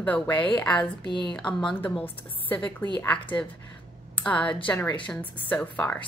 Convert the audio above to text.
The way as being among the most civically active generations so far.